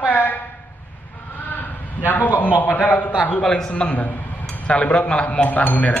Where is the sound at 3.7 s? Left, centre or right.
Left.